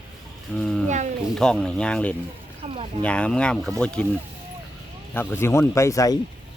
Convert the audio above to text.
ถุงทองนี่ย่างเล่น ธรรมดา หญ้างามๆก็บ่กิน แล้วก็สิห้นไปใส